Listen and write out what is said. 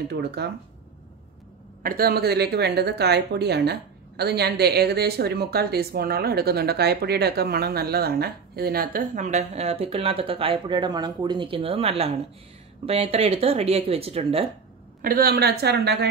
ഇട്ട് കൊടുക്കാം. അടുത്ത നമുക്കിതിലേക്ക് വേണ്ടത് കായപ്പൊടിയാണ്. അത് ഞാൻ ഏകദേശം ഒരു 3/4 ടീസ്പൂണോളം എടുക്കുന്നുണ്ട്. കായപ്പൊടിയുടെ ഒക്കെ മണം നല്ലതാണ്. ഇതിനകത്ത് നമ്മുടെ പിക്കിളിനകത്തൊക്കെ കായപ്പൊടിയുടെ മണം കൂടി നിൽക്കുന്നത് നല്ലതാണ്. അപ്പോൾ ഞാൻ ഇത്ര എടുത്ത് റെഡിയാക്കി വെച്ചിട്ടുണ്ട്. അടുത്ത നമ്മുടെ അച്ചാർ ഉണ്ടാക്കാൻ.